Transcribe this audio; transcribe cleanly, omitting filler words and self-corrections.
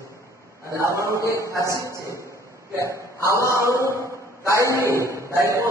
અને આ અણુની એક ખાસિયત છે કે આવા અણુ કાયમી ડાયપોલ.